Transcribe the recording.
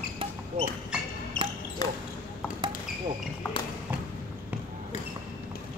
Go. Go. Go.